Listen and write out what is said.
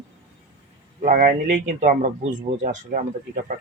লাগাই নিলেই কিন্তু আমরা বুঝবো যে আসলে আমাদের পিকআপটা।